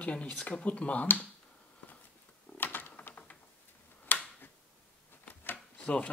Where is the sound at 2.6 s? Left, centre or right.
Left.